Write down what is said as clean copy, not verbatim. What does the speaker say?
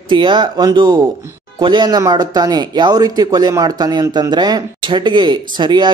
ವ್ಯಕ್ತಿಯ ಒಂದು ಕೊಲೆಯನ್ನ ಮಾಡುತ್ತಾನೆ. ಯಾವ ರೀತಿ ಕೊಲೆ ಮಾಡ್ತಾನೆ ಅಂತಂದ್ರೆ, ಝಟ್ಗೆ ಸರಿಯಾಗಿ.